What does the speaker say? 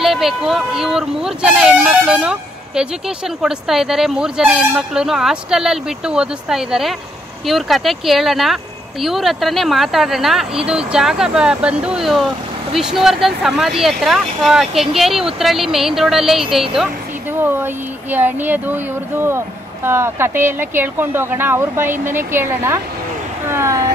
ಬೇಕು. ಇವ್ರು 3 ಜನ ಹೆಣ್ಮಕ್ಳು ಎಜುಕೇಶನ್ ಕೊಡಿಸ್ತಾ ಇದ್ದಾರೆ. 3 ಜನ ಹೆಣ್ಮಕ್ಳು ಹಾಸ್ಟೆಲಲ್ಲಿ ಬಿಟ್ಟು ಓದಿಸ್ತಾ ಇದ್ದಾರೆ. ಇವ್ರ ಕತೆ ಕೇಳೋಣ, ಇವ್ರ ಹತ್ರನೇ ಮಾತಾಡೋಣ. ಇದು ಜಾಗ ಬಂದು ವಿಷ್ಣುವರ್ಧನ್ ಸಮಾಧಿ ಹತ್ರ, ಕೆಂಗೇರಿ ಉತ್ತರಳ್ಳಿ ಮೇನ್ ರೋಡಲ್ಲೇ ಇದೆ ಇದು. ಇದು ಈ ಅಣಿಯದು ಇವ್ರದ್ದು ಕತೆ ಎಲ್ಲ ಕೇಳ್ಕೊಂಡು ಹೋಗೋಣ, ಅವ್ರ ಬಾಯಿಂದನೇ ಕೇಳೋಣ.